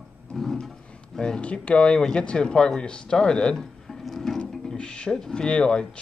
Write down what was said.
And you keep going. When you get to the part where you started, you should feel a